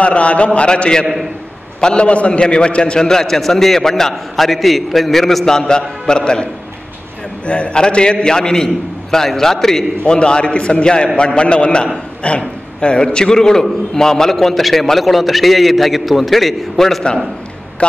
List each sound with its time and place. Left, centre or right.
0.0 s a man's voice: left; by 9.8 s centre
10.0 s a man's voice: left; by 17.0 s centre